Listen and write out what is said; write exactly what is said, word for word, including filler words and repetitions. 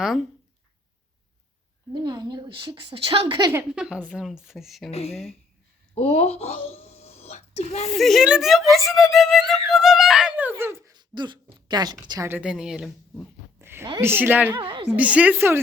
Bu ne yani, ışık saçan kalem. Hazır mısın şimdi? Oh. Dur ben de Sihirli diye boşuna demedim bunu ben. Hazır. Dur gel içeride deneyelim. Bir şeyler, bir şey.